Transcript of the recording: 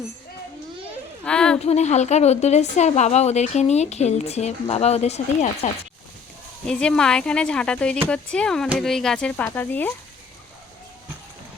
উঠোনে হালকা রোদ্দুর এসছে আর বাবা ওদেরকে নিয়ে খেলছে, বাবা ওদের সাথেই আছে। এই যে মা এখানে ঝাঁটা তৈরি করছে আমাদের ওই গাছের পাতা দিয়ে।